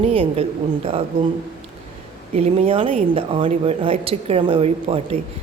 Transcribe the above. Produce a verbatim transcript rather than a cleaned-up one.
புண்ணியங்கள் உண்டாகும். எளிமையான இந்த ஆடி ஞாயிற்றுக்கிழமை வழிபாட்டை.